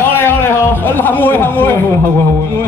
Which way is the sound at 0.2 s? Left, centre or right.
Left.